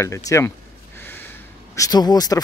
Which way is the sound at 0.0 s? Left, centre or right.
Left.